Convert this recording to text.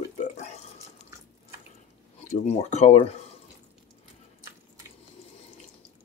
Way better. Give them more color.